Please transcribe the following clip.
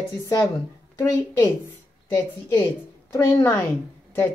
37, 38 38, 39.